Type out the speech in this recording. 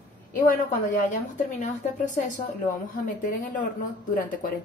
Y bueno, cuando ya hayamos terminado este proceso, lo vamos a meter en el horno durante 40